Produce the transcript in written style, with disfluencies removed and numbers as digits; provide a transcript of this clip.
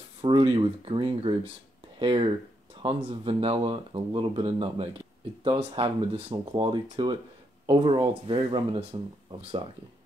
Fruity with green grapes, pear, tons of vanilla, and a little bit of nutmeg. It does have a medicinal quality to it. Overall, it's very reminiscent of sake.